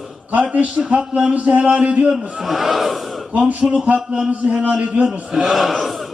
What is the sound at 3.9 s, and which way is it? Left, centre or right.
Speech, right.